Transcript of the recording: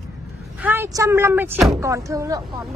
250 triệu còn thương lượng, còn.